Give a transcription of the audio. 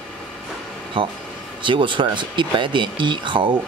好，结果出来的是100.1毫欧。